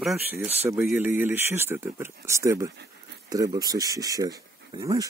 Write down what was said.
Брався, я з себе еле-еле чистив, тепер з тебе треба все щищати. Понимаешь?